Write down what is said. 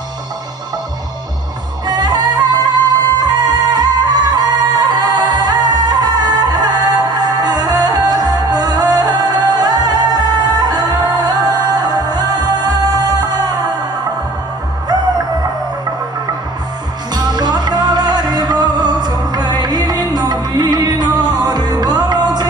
Наплакала риболовцям, вільно, вільно, риболовці.